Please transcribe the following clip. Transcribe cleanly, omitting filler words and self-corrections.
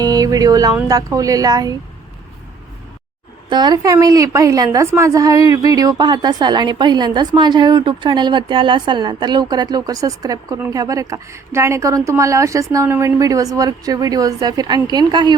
Video लावून दाखवलेला आहे. तर फॅमिली, पहिल्यांदाच माझा हा व्हिडिओ पाहत असाल आणि पहिल्यांदाच माझ्या यूट्यूब चॅनलवरती आला असाल ना, तर लवकरात लवकर सबस्क्राईब करून घ्या बरं का, जेणेकरून तुम्हाला असेच नवनवीन व्हिडिओज, वर्कचे व्हिडिओज या फिर आणखीन काही.